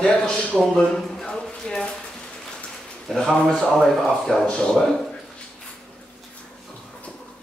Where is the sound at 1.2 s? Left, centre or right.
Centre.